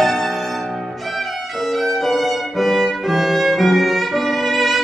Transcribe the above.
(no speech)